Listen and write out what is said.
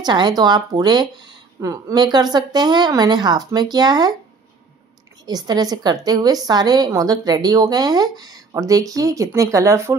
चाहें तो आप पूरे में कर सकते हैं, मैंने हाफ में किया है। इस तरह से करते हुए सारे मोदक रेडी हो गए हैं और देखिए कितने कलरफुल।